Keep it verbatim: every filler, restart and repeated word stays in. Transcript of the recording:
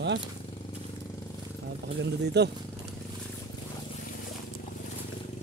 Ha? Napakaganda dito.